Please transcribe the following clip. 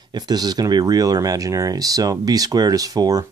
if this is going to be real or imaginary. So b squared is 4.